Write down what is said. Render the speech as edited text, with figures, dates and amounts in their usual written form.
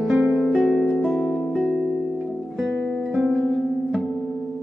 (no speech)